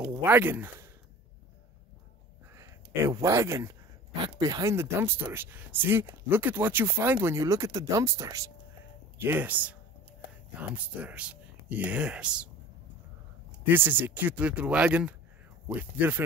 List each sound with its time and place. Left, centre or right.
0.0 s speech: centre
2.5 s speech: centre
13.7 s speech: centre